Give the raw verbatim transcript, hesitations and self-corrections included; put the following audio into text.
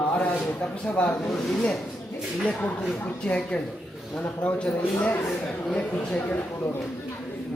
ಆರಾಧನೆ ತಪ್ಪಿಸಬಾರದು. ಇಲ್ಲೇ ಇಲ್ಲೇ ಕೊಡ್ತೀವಿ ಕುರ್ಚಿ ಹಾಕ್ಕೊಂಡು. ನನ್ನ ಪ್ರವಚನ ಇಲ್ಲೇ ಇಲ್ಲೇ ಕುರ್ಚಿ ಹಾಕ್ಕೊಂಡು ಕೊಡೋರು.